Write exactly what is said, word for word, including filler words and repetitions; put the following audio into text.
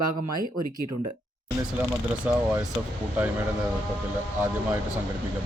ഭാഗമായി ഒരുക്കിയിട്ടുണ്ട്. ഇസ്ലാം മദ്രസ O S F കൂട്ടായ്മയുടെ നേതൃത്വത്തിൽ ആദ്യമായിട്ട് സംഘടിപ്പിക്കപ്പെടുന്ന.